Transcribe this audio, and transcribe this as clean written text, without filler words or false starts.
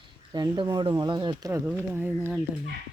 രണ്ട് മൂട് മുളക് എത്ര ദൂരമായെന്ന് കണ്ടല്ലോ.